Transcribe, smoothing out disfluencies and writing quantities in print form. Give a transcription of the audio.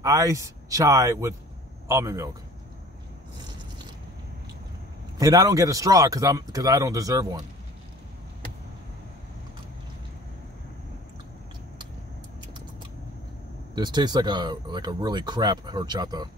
Iced chai with almond milk. And I don't get a straw because I don't deserve one. This tastes like a really crap horchata.